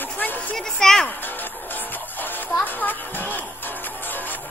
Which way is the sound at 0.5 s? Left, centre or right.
Centre.